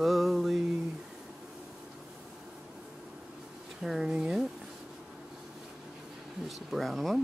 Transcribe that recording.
Slowly turning it. Here's the brown one.